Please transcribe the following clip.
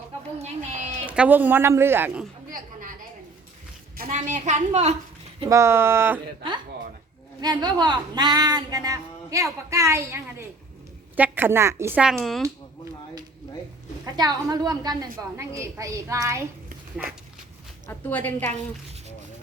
กระบุงยังแน่ กะวงหมอน้ำเรื่อง เลือกคณะได้บัดนี้คณะแม่คันบ่ บ่ แม่นบ่พอนานกันนะแก้วปากกายยังหั่นดิ จักขณะอีสั่ง เขาเจ้าเอามาร่วมกันแม่นบ่นางเอกพระเอกหลายน่ะเอาตัวดัง